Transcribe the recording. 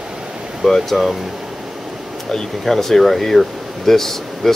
But you can kind of see right here, this